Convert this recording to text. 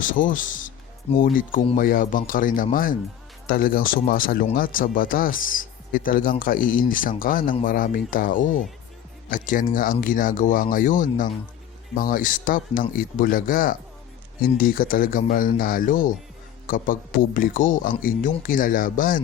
Jalosjos. Ngunit kung mayabang ka rin naman, talagang sumasalungat sa batas, ay talagang kaiinisan ka ng maraming tao. At yan nga ang ginagawa ngayon ng mga staff ng Eat Bulaga. Hindi ka talaga mananalo kapag publiko ang inyong kinalaban.